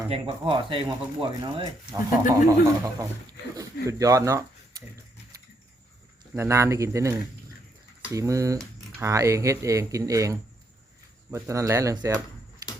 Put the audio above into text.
แกงปลาข้อใส่หัวผักบัวพี่น้องเอ้ย อ๋อ สุดยอดเนาะ นานๆได้กินทีหนึ่ง ฝีมือหาเองเฮ็ดเองกินเอง เบิดเท่านั้นแหละเรื่องแซ่บ